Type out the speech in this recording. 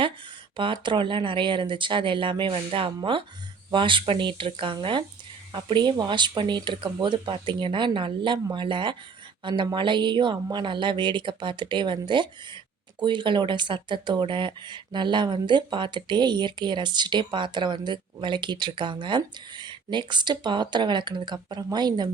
பாத்திரம்லாம் நிறைய இருந்துச்சு. அது எல்லாமே வந்து அம்மா வாஷ் பண்ணிகிட்ருக்காங்க. அப்படியே வாஷ் பண்ணிகிட்டு இருக்கும்போது பார்த்திங்கன்னா நல்ல மழை. அந்த மழையையும் அம்மா நல்லா வேடிக்கை பார்த்துட்டே வந்து குயில்களோட சத்தத்தோட நல்லா வந்து பார்த்துட்டே இயற்கையை ரசிச்சுட்டே பாத்திரம் வந்து விளக்கிட்டுருக்காங்க. நெக்ஸ்ட்டு பாத்திரம் விளக்குனதுக்கப்புறமா இந்த.